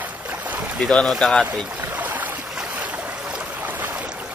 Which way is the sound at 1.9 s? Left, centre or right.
Right.